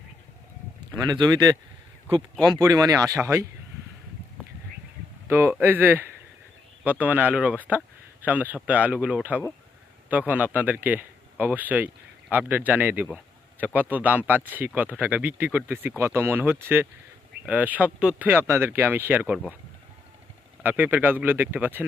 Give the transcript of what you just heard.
মানে জমিতে খুব কম পরিমাণে আসা হয়। তো এই যে বর্তমানে আলুর অবস্থা, সামনের সপ্তাহে আলুগুলো উঠাবো, তখন আপনাদেরকে অবশ্যই আপডেট জানিয়ে দিব যে কত দাম পাচ্ছি, কত টাকা বিক্রি করতেছি, কত মন হচ্ছে, সব তথ্যই আপনাদেরকে আমি শেয়ার করব। আর পেঁপের গাছগুলো দেখতে পাচ্ছেন।